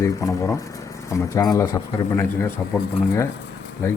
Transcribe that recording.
பதிவு பண்ண போகிறோம். நம்ம சேனலை சப்ஸ்கிரைப் பண்ணி வச்சுங்க, சப்போர்ட் பண்ணுங்கள், லைக்.